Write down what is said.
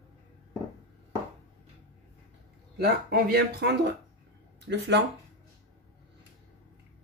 Là, on vient prendre le flan.